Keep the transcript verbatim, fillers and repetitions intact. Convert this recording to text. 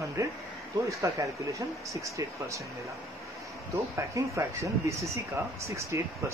hundred, तो इसका calculation अड़सठ परसेंट मिला। तो packing fraction B C C का अड़सठ परसेंट।